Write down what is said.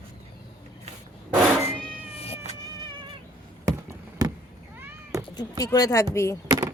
চুপটি করে থাকবি।